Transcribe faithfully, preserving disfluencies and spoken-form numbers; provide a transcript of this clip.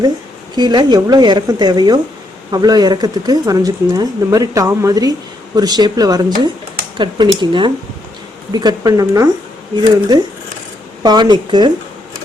கீழே எவ்வளோ இறக்கம் தேவையோ அவ்வளோ இறக்கத்துக்கு வரைஞ்சிக்குங்க. இந்த மாதிரி டாம் மாதிரி ஒரு ஷேப்பில் வரைஞ்சி கட் பண்ணிக்கோங்க. இப்படி கட் பண்ணோம்னா இது வந்து பா நெக்கு.